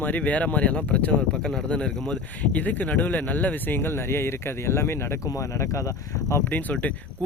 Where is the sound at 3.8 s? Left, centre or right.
Left.